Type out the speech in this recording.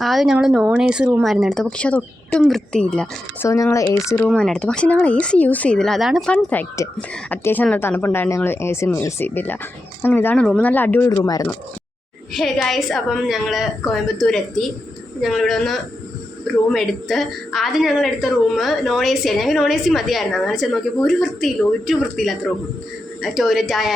ആദ്യം ഞങ്ങൾ non AC റൂമായിരുന്നു എടുത്തത്. പക്ഷെ അതൊട്ടും വൃത്തിയില്ല. സോ ഞങ്ങൾ AC room തന്നെ എടുത്തു. പക്ഷേ ഞങ്ങൾ AC use ചെയ്തില്ല. അതാണ് ഫൺ ഫാക്റ്റ്. അത്യാവശ്യം നല്ല തണുപ്പുണ്ടായിരുന്നു. ഞങ്ങൾ AC ഒന്നും യൂസ് ചെയ്തില്ല. അങ്ങനെ ഇതാണ് റൂം. നല്ല അടിപൊളി റൂമായിരുന്നു. ഹേ ഗൈസ്, അപ്പം ഞങ്ങൾ കോയമ്പത്തൂരെത്തി. ഞങ്ങളിവിടെ ഒന്ന് റൂം എടുത്ത്, ആദ്യം ഞങ്ങളെടുത്ത room non AC ആയിരുന്നു. ഞങ്ങൾക്ക് നോൺ AC മതിയായിരുന്നു. അങ്ങനെ ചെന്ന് നോക്കിയപ്പോൾ ഒരു വൃത്തിയില്ല, ഒരു വൃത്തിയില്ലാത്ത റൂം. ടോയ്ലറ്റ്.